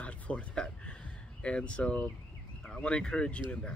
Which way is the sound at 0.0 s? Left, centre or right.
Centre.